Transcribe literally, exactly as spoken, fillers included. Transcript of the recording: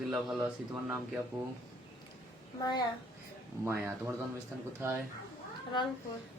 আলহামদুলিল্লাহ ভালো আছি। তোমার নাম কি আপু? মায়া। মায়া, তোমার জন্মস্থান কোথায়? রংপুর।